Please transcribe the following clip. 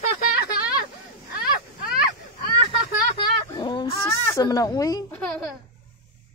Oh, sus, man na, uy.